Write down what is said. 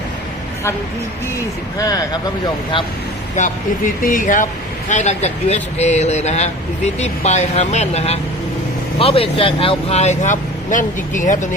คันที่ 25 ครับท่านผู้ชมครับ กับ Infiniti ครับค่ายดังจาก USA เลยนะฮะ Infiniti by Harman นะฮะ เพราะเบรจาก Alpine ครับ แน่นจริงๆครับตัวนี้